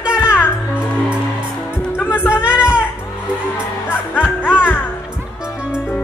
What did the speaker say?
Ddala tumusomere.